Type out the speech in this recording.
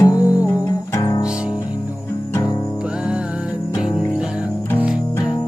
Sinong mapaglinlang?